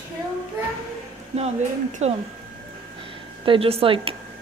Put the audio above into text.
Kill them? No, they didn't kill them. They just like